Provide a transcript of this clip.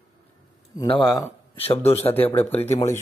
નવા શબ્દો સાથે આપણે ફરીથી મળીશું.